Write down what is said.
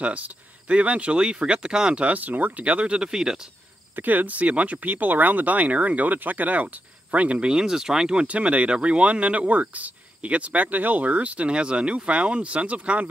They eventually forget the contest and work together to defeat it. The kids see a bunch of people around the diner and go to check it out. Frankenbeans is trying to intimidate everyone, and it works. He gets back to Hillhurst and has a newfound sense of confidence.